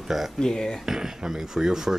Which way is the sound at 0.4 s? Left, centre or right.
Centre.